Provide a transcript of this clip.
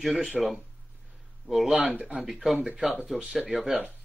Jerusalem will land and become the capital city of earth.